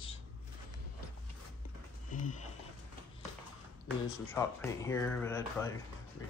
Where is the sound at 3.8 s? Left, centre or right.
Centre.